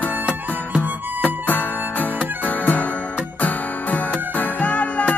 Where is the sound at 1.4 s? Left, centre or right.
Left.